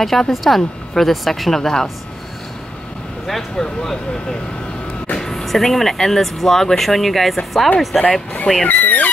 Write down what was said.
My job is done for this section of the house. That's where it was right there. So I think I'm going to end this vlog with showing you guys the flowers that I planted.